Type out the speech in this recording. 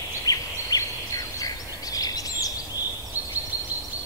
(no speech)